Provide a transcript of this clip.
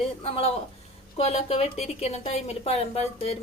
നമ്മളെ കൊലൊക്കെ വെട്ടിയിരിക്കുന്ന ടൈമിൽ പഴം പഴുത്ത് വരുമ്പോൾ.